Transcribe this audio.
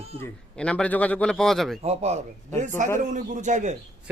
জি। এ নাম্বারে যোগাযোগ করলে পাওয়া যাবে। হ্যাঁ, পাওয়া যাবে। যে সাইজের উনি গরু চাইবে।